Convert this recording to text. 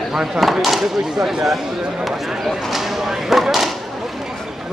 Prime time. Because we suck ass.